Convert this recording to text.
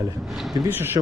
Тим більше, що